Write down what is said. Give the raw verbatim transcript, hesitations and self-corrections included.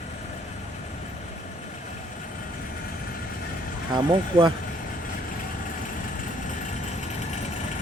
หาโมงกว่า